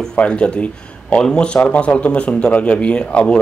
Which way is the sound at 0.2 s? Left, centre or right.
Left.